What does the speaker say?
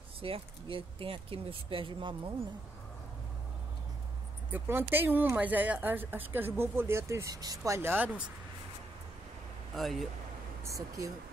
Certo? E tem aqui meus pés de mamão, né? Eu plantei um, mas aí acho que as borboletas espalharam. Aí, isso aqui.